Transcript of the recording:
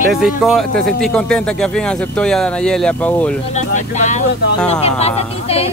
¿Te sentís contenta que al fin aceptó ya Nayeli a Paul? No lo aceptado. Lo que pasa es que ustedes